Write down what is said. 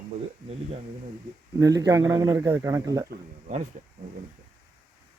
50 நெல்லிக்காய் அங்கே இருக்குது. நெல்லிக்காய் அங்கனங்கன்னு இருக்குது, அது கணக்கில். அனுப்பிச்சிட்டேன், உங்களுக்கு அனுப்பிச்சிட்டேன்.